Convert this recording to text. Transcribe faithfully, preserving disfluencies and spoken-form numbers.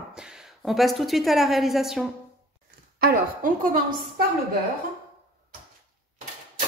On passe tout de suite à la réalisation. Alors, on commence par le beurre.